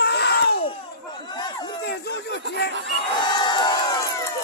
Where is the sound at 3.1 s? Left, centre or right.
Centre.